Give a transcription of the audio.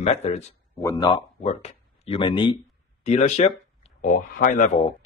Methods will not work. You may need dealership or high-level.